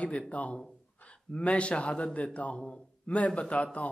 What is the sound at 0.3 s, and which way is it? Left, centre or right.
Speech, left.